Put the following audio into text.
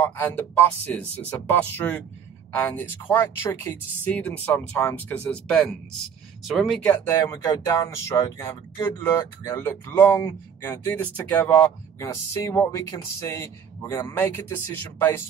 And the buses. It's a bus route, and it's quite tricky to see them sometimes because there's bends. So when we get there and we go down this road, we're going to have a good look. We're going to look long. We're going to do this together. We're going to see what we can see. We're going to make a decision based